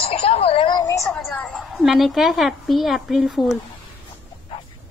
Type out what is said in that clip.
क्या बोला, मैं नहीं समझ आ रही। मैंने कहा हैप्पी अप्रैल फूल।